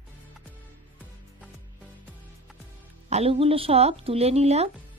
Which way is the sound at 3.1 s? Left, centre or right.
Right.